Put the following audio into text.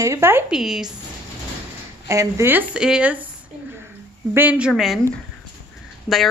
New babies. And this is Benjerman. They are